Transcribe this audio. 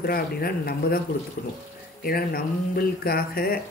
அப்படின்னா நம்ம தான் கொடுத்துக்கணும். ஏன்னா நம்மளுக்காக.